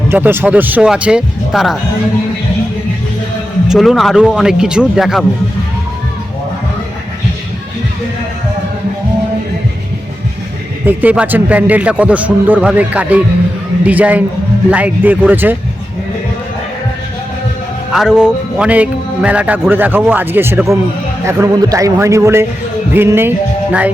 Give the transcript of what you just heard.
যত সদস্য আছে তারা। চলুন আরও অনেক কিছু দেখাবো। দেখতেই পাচ্ছেন প্যান্ডেলটা কত সুন্দরভাবে কাটে ডিজাইন লাইট দিয়ে করেছে। আরও অনেক মেলাটা ঘুরে দেখাবো। আজকে সেরকম এখনও পর্যন্ত টাইম হয়নি বলে ভিড় নেই, নাই।